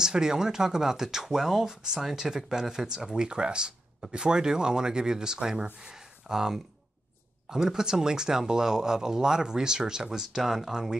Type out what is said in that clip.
This video, I want to talk about the 12 scientific benefits of wheatgrass. But before I do, I want to give you a disclaimer. I'm going to put some links down below of a lot of research that was done on